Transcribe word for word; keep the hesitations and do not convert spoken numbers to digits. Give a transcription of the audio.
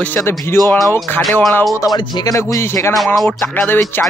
ওর সাথে ভিডিও বানাবো, খাটে বানাবো, তারপরে যেখানে খুশি সেখানে বানাবো, টাকা দেবে। চার।